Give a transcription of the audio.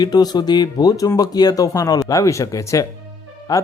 G2 સુધી ભૂચુંબકીય તોફાનો લાવી શકે છે. આ.